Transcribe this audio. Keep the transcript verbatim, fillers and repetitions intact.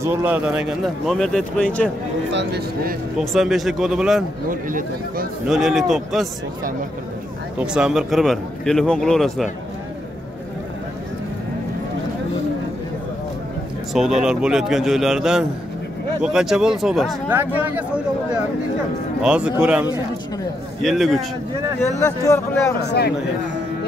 Zo'rlardan ekanda. Nomerni aytib qo'yingchi. to'qson beshlik to'qson beshlik kodi bilan nol ellik to'qqiz nol ellik to'qqiz to'qson bir qirq bir to'qson bir qirq bir. Telefon qilaverasizlar. Savdolar bo'layotgan joylardan. Bu qancha bo'ldi savdosi? Hozir ko'ramiz. ellik uch. ellik to'rt qilyapmiz.